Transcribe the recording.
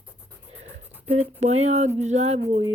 Evet, bayağı güzel bir oyun.